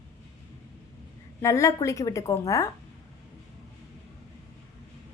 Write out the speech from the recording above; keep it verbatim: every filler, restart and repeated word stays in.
நல்லா குலுக்கி விட்டுக்கோங்க.